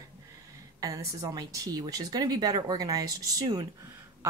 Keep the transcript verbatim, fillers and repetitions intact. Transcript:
And then this is all my tea, which is gonna be better organized soon.